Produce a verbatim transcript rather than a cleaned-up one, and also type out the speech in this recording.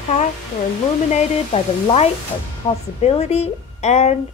Paths are illuminated by the light of possibility and